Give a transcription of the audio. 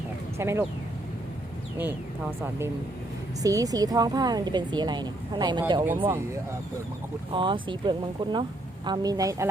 ใช่ไหมลูก นี่ทอสอดริม สีท้องผ้ามันจะเป็นสีอะไรเนี่ย ข้างในมันจะออกม่วง สีเปลือกมังคุด อ๋อ สีเปลือกมังคุดเนาะเอามีในอะไร